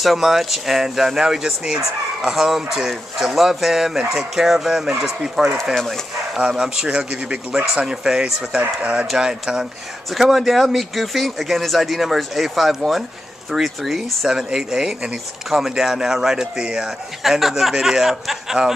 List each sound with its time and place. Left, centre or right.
0.0 s speech: centre
8.5 s speech: right
9.1 s speech: centre